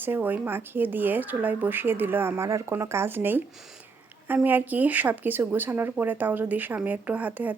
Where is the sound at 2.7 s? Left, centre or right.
Right.